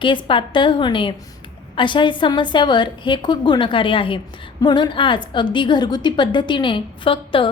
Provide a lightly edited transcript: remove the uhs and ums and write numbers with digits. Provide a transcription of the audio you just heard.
केस पातळ होणे अशा समस्यावर हे खूप गुणकारी आहे. म्हणून आज अगदी घरगुती पद्धतीने फक्त.